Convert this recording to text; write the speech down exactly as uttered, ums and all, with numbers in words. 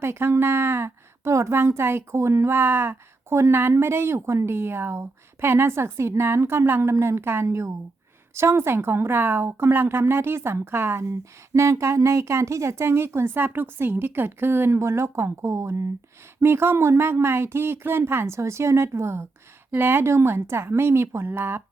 ไปข้างหน้า โปรดวางใจคุณว่าคุณนั้นไม่ได้อยู่คนเดียว แผนอันศักดิ์สิทธิ์นั้นกำลังดำเนินการอยู่ ช่องแสงของเรากำลังทำหน้าที่สำคัญในการในการที่จะแจ้งให้คุณทราบทุกสิ่งที่เกิดขึ้นบนโลกของคุณ มีข้อมูลมากมายที่เคลื่อนผ่านโซเชียลเน็ตเวิร์กและดูเหมือนจะไม่มีผลลัพธ์